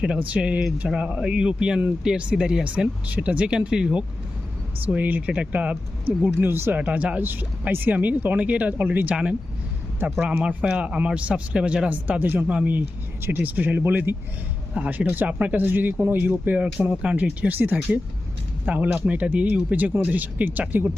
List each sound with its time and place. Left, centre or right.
0.0 s speech: centre
10.2 s speech: centre